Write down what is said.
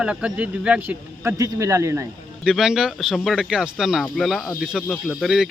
मला कधी दिव्यांग शीट कधीच मिळाली नाही. दिव्यांग 100% असताना आपल्याला दिसत नसलं तरी देखील.